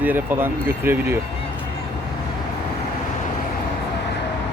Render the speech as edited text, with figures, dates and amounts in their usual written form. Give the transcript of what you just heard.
Yere falan götürebiliyor.